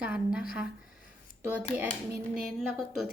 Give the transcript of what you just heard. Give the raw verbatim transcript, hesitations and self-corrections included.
กันนะคะ ตัวที่แอดมินเน้นแล้วก็ตัว